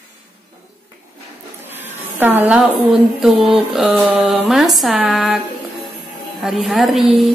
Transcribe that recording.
Kalau untuk masak hari-hari.